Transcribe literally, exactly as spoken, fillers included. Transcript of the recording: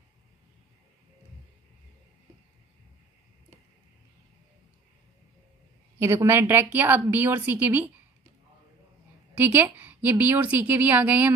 ये देखो मैंने ड्रैग किया, अब बी और सी के भी, ठीक है, ये बी और सी के भी आ गए हैं।